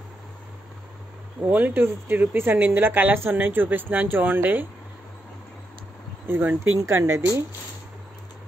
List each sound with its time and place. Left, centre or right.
1.4 s a woman's voice: right
6.2 s speech: right
6.8 s speech: right